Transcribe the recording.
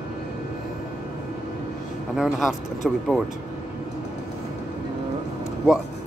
An hour and a half until we board. What?